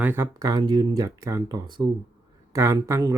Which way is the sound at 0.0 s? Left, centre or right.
Centre.